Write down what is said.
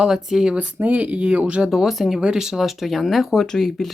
Цієї весни і вже до осені вирішила, що я не хочу їх більше.